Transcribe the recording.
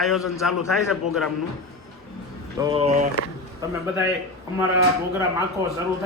આયોજન ચાલુ થાય છે પ્રોગ્રામનું, તો તમે બધાએ અમારા પ્રોગ્રામ આખો શરૂ થાય.